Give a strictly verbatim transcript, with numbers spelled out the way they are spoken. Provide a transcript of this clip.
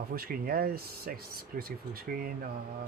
Full screen, yes, exclusive full screen. Uh,